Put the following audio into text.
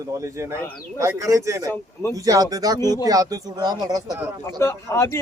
Knowledge नाही, काय करायचंय नाही. मग तुझे हात दाखव की हात सोडून आम्हाला रस्ता करतो. आता हा बी.